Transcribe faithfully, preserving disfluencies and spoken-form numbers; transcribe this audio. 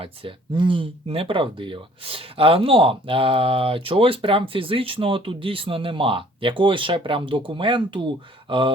Ні, неправдива. А, но а, чогось прям фізичного тут дійсно нема. Якогось ще прям документу. А,